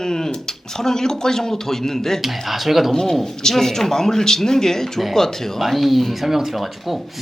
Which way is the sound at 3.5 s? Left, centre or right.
Centre.